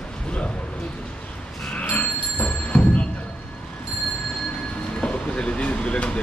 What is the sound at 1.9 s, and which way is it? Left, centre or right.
Music, left.